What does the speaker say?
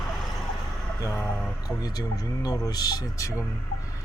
야, 거기 지금 육로로 지금.